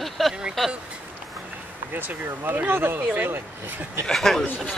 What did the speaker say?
And recouped. I guess if you're a mother, you know the feeling.